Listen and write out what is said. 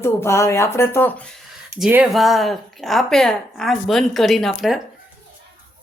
બધું ભાવે. આપણે તો જે ભાવ આપે આંખ બંધ કરીને આપણે.